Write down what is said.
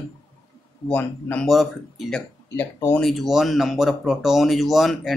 1. Number of electron is 1, number of proton is 1 and